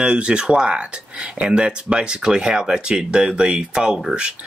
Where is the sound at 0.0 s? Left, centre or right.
Right.